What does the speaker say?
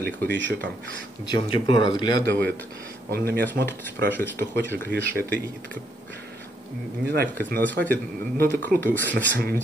Или какой-то еще там, где он ребро разглядывает, он на меня смотрит и спрашивает, что хочешь, Гриша, это как, не знаю, как это назвать, но это круто на самом.